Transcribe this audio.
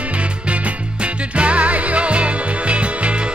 To dry your